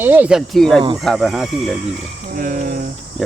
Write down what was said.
ฉันซื้ออะไรผู้ขาไปหาซื้ออะไรดี เออ